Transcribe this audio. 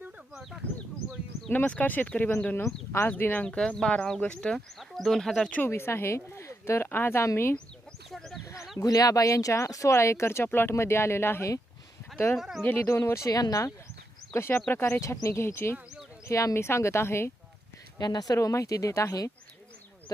नमस्कार शेतकरी बंधूंनो, आज दिनांक 12 ऑगस्ट 2024 आहे. तर आज आम्ही घुले आबा यांच्या 16 एकरच्या प्लॉटमध्ये आलेलो आहे. तर गेली 2 वर्षे यांना कशा प्रकारे छाटणी घ्यायची हे आम्ही सांगत आहे, यांना सर्व माहिती देत आहे.